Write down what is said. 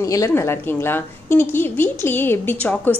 எல்லாரும் நல்லா இருக்கீங்களா? இன்னைக்கு வீட்லயே எப்படி சாக்கோ